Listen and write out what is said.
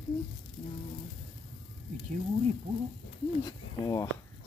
Ije uri pulo. Wah.